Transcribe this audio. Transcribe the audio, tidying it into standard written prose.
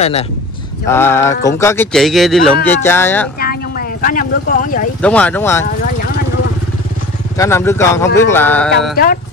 Này nè. Cũng có cái chị kia đi lụm ve chai á. Nhưng mà có 5 đứa con vậy. Đúng rồi, đúng rồi. Có 5 đứa con, không biết là chồng chết.